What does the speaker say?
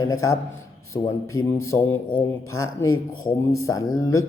นะครับ ส่วนพิมพ์ทรงองค์พระนี่คมสันลึก